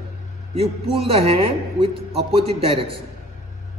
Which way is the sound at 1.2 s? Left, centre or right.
Centre.